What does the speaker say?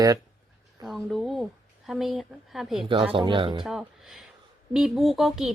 ด ลองดู ถ้าเผ็ด ก็เอาสองอย่าง ต้องรับผิดชอบ บีบบูโกกิ